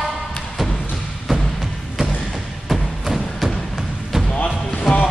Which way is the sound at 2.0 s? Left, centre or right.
Right.